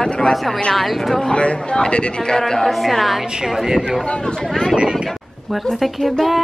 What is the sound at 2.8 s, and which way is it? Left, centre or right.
A woman's voice, centre.